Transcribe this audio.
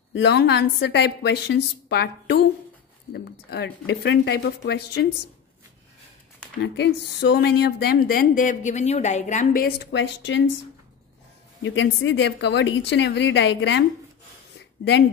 Long answer type questions part 2, different type of questions. Okay, so many of them. Then they have given you diagram based questions. You can see they have covered each and every diagram. Then